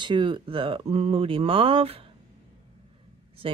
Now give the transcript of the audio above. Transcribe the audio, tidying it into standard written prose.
To the Moody Mauve. Same.